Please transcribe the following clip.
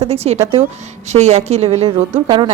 দেখছি এটাতেও সেই একই লেভেলের রোদ্দুর, কারণ।